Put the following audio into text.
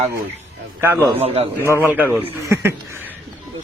কাগজ, নর্মাল কাগজ।